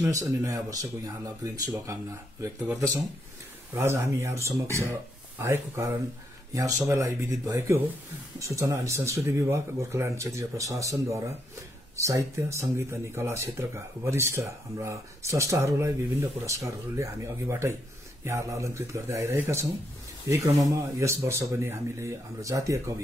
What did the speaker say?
Christmas अनि नयाँ वर्षको यहाँलाई अग्रिम शुभकामना व्यक्त गर्दछौं। र आज हामी यहाँहरू समक्ष आएको कारण यहाँ सबैलाई विदित भएकै हो, सूचना अनि संस्कृति विभाग गोर्खाल्यान्ड क्षेत्रीय प्रशासनद्वारा साहित्य, संगीत अनि कला क्षेत्रका वरिष्ठ हाम्रा स्रष्टाहरूलाई विभिन्न पुरस्कारहरूले हामी अघिबाटै यहाँहरूलाई अलंकृत गर्दै आइरहेका छौं। यही क्रममा यस वर्ष पनि हामीले हाम्रो जातीय कवि।